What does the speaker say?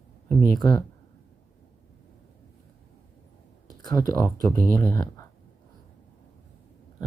ไม่มีก็ เข้าจะออกจบอย่างนี้เลยฮะ